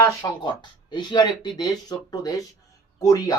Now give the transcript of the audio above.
সংকট। এশিয়ার একটি দেশ, ছোট্ট দেশ কোরিয়া।